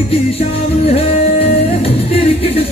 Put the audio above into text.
की शाम है।